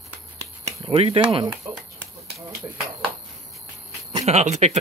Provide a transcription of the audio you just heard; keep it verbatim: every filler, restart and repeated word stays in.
What are you doing? Oh, oh, oh, I'll take chocolate. I'll take the.